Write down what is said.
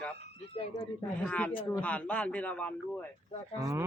ดีใจด้วยที่ ผ่านบ้านพี่ละวันด้วย อืม